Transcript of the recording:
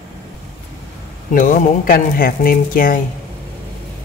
Nửa muỗng canh hạt nêm chay.